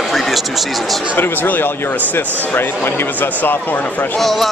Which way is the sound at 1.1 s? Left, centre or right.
Left.